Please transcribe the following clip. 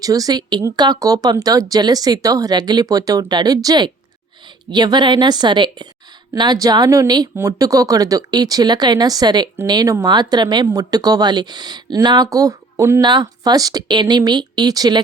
చూసి ఇంకా కోపంతో జెలసీతో రగిలిపోతూ ఉంటాడు జై. ఎవరైనా సరే నా జానుని ముట్టుకోకూడదు, ఈ చిలకైనా సరే నేను మాత్రమే ముట్టుకోవాలి. నాకు ఉన్న ఫస్ట్ ఎనిమి ఈ చిలక.